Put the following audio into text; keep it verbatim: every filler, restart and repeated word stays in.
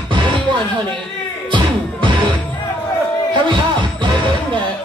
Give me one, honey. Two. Hurry up. Go do that.